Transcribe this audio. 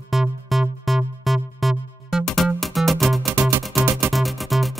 (no speech)